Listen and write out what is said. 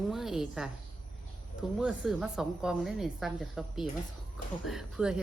มืออีกค่ะ ถุงมือซื้อมาสองกล่องนี่นี่สั่งจาก Shopee มาสองกล่องเพื่อเฮ็ด